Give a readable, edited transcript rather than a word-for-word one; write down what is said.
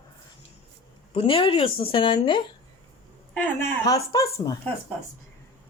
Bu ne örüyorsun sen anne? Hemen. Paspas mı? Paspas.